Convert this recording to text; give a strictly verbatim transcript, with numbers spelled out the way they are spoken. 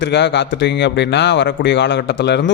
காத்துட்டீங்க அப்படின்னா வரக்கூடிய காலகட்டத்திலேருந்து.